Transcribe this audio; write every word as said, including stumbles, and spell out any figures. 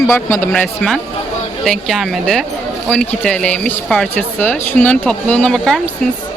Bakmadım resmen. Denk gelmedi. on iki T L'ymiş parçası. Şunların tatlılığına bakar mısınız?